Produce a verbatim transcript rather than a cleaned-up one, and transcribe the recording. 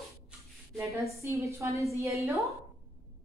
Let us see which one is yellow.